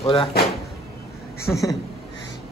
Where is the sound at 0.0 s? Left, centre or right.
Left.